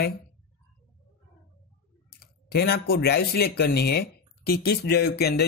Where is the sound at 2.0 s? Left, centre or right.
Left.